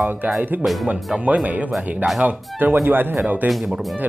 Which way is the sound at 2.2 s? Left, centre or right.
Right.